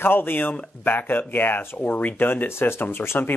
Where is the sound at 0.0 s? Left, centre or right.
Left.